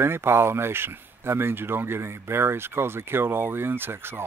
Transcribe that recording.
Any pollination. That means you don't get any berries because they killed all the insects off.